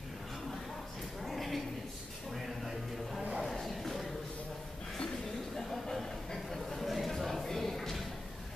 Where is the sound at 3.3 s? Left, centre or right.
Centre.